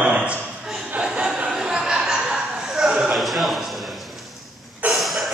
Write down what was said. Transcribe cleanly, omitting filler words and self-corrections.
Answer. What if I tell him, said Answer.